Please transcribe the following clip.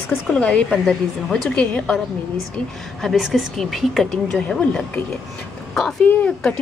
Hibiscus को लगाए हुए 15-20 दिन हो चुके हैं और अब मेरी इसकी हिबिस्कस की भी कटिंग जो है वो लग गई है। तो काफ़ी कटिंग।